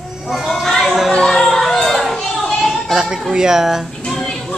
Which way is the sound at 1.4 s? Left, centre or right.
Centre.